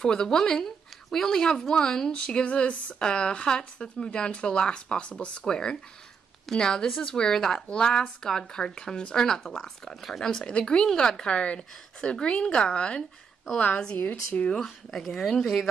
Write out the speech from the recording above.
For the woman, we only have one. She gives us a hut that's moved down to the last possible square. Now this is where that last god card comes, or not the last god card, I'm sorry, the green god card. So green god allows you to, again, pay